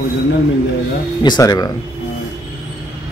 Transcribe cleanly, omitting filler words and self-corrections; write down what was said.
General मिल जाएगा। ये सारे ब्रांड। हाँ।